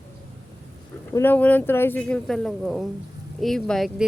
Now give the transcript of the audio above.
Walang tricycle talaga, oh. E-bike.